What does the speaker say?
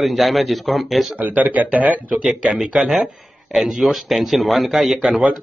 Enzyme है जिसको हम एस अल्टर कहते हैं, जो कि एक केमिकल है एंजियोटेंसिन 1 का। ये कन्वर्ट